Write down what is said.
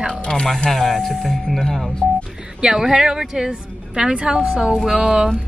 Oh, my hat in the house. Yeah, we're headed over to his family's house, so we'll